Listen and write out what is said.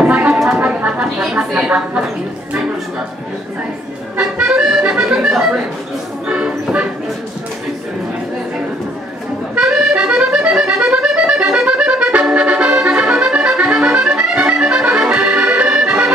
Tinha que ser.